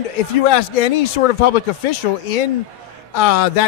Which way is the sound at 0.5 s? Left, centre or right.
Left.